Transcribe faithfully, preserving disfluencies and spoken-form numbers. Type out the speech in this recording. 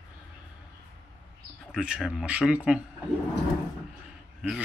Включаем машинку. И